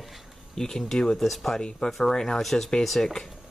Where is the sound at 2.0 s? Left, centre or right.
Centre.